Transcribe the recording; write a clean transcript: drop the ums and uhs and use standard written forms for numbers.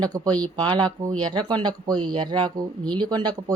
పోయి పాలాకు, ఎర్రకొండకు పోయి ఎర్రాకు, నీలికొండకు పోయి.